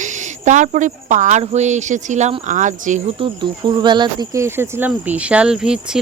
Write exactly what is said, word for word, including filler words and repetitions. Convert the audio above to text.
তারপরে পার হয়ে এসেছিলাম। আর যেহেতু দুপুরবেলার দিকে এসেছিলাম, বিশাল ভিড় ছিল।